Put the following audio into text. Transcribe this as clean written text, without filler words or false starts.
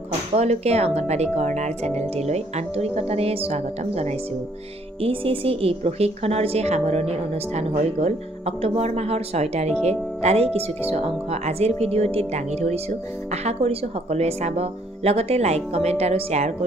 সকলোকে অংগনবাদী কৰ্ণাৰ চেনেলটিলৈ আন্তৰিকতাৰে স্বাগতম জনাইছোঁ। ECCE প্ৰশিক্ষণৰ যি সামৰণি অনুষ্ঠান হৈ গ'ল অক্টোবৰ মাহৰ 6 তাৰিখে, তাৰেই কিছু কিছু অংশ আজিৰ ভিডিঅ'টিত দাঙি ধৰিছোঁ। আশা কৰিছোঁ সকলোৱে চাব, লগতে লাইক, কমেণ্ট আৰু শ্বেয়াৰ।